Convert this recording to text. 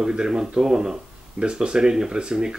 Відремонтовано безпосередньо працівниками.